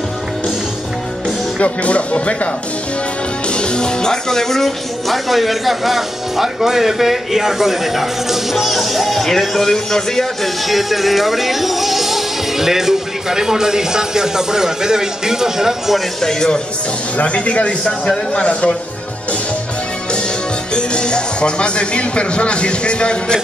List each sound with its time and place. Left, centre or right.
1.6 s speech: left; by 10.5 s centre
10.7 s speech: centre
16.2 s speech: centre
17.2 s speech: left
18.0 s speech: centre
20.7 s speech: left